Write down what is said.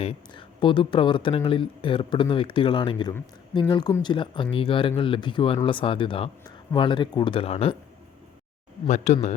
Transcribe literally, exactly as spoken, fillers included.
പൊതുപ്രവർത്തനങ്ങളിൽ ഏർപ്പെടുന്ന വ്യക്തികളാണെങ്കിലും നിങ്ങൾക്കും ചില അംഗീകാരങ്ങൾ ലഭിക്കുവാനുള്ള സാധ്യത വളരെ കൂടുതലാണ്. മറ്റൊന്ന്.